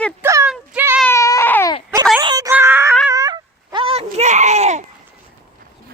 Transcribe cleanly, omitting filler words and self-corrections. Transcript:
뚱깨! 뚱깨!